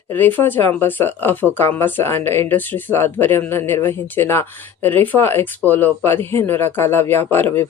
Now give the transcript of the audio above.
Rifa chambers of commerce and industries ఆధ్వర్యంలో నిర్వహించిన రిఫా ఎక్స్పోలో 15 రకాల వ్యాపార.